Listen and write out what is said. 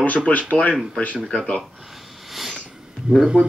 Уже больше половины почти накатал.